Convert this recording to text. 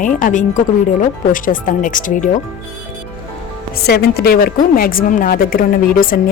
అవి ఇంకొక వీడియోలో పోస్ట్ చేస్తాను, next video. 7th day వరకు మ్యాక్సిమం నా దగ్గర ఉన్న వీడియోస్ అన్నీ.